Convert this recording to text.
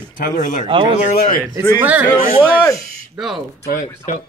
Tyler or Larry? Tyler or Larry? It's Larry. 3, 2, 1. No. Wait, go.